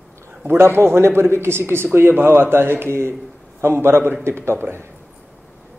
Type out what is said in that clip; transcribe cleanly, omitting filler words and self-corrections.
बुढ़ापा होने पर भी किसी किसी को ये भाव आता है कि हम बराबर टिप टॉप रहे।